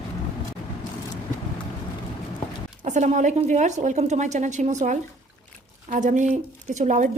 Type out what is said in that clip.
আসসালামু আলাইকুম viewers, welcome to my channel Shimu's world. আজ আমি কিছু লাউয়ের